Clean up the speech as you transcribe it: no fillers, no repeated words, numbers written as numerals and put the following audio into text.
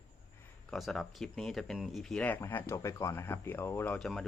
ก็สำหรับคลิปนี้จะเป็น EP แรกนะฮะจบไปก่อนนะครับ เดี๋ยวเราจะมาดู